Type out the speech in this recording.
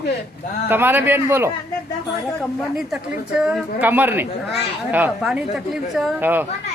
તમારે બેન બોલો. મારે કમરની તકલીફ છે. કમરની? અને ખભાની તકલીફ છે. હા.